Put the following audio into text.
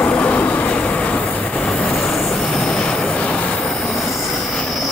(no speech)